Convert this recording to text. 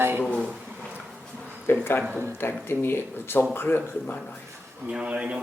ครู เป็นการปรุงแต่งที่มีทรงเครื่องขึ้นมาหน่อย ยังเลยยัง